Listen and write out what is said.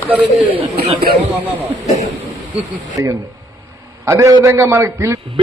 జరిగింది. అదేవిధంగా మనకి.